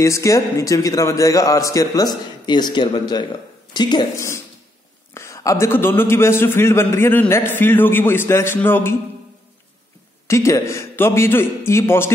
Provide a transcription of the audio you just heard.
Square, नीचे भी कितना बन जाएगा, r square plus a square बन जाएगा, ठीक है। अब देखो दोनों की वजह से जो फील्ड बन रही है, जो नेट फील्ड होगी वो इस डायरेक्शन में होगी, ठीक है। तो अब ये जो ई पॉजिटिव।